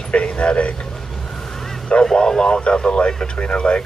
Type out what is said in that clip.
Creating that egg. Don't walk along with that little egg between her legs.